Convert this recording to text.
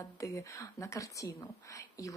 На картину. И